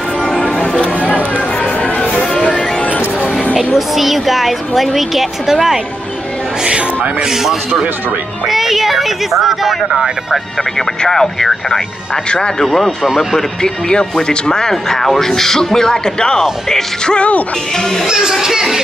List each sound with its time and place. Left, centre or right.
0.4 s music: left
3.5 s a woman's voice: centre
8.5 s a woman's voice: centre
11.1 s speech: centre
12.6 s speech: centre
13.6 s speech: left
18.0 s a woman's voice: centre